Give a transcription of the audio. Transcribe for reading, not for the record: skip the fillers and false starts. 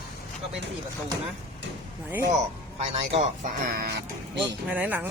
ก็เป็น4ประตูนะ ไหน ก็ภายในก็สะอาดนี่ ภายในหนัง